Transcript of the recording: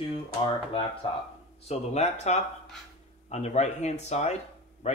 To our laptop. So the laptop on the right hand side, right